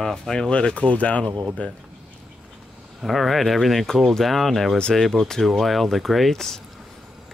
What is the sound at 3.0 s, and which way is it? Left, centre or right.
Speech, centre.